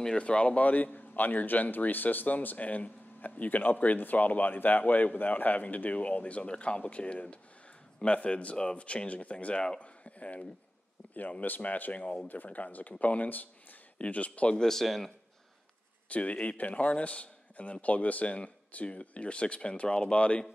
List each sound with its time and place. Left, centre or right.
0.0 s a man's voice: left
14.6 s speech: centre
16.1 s speech: left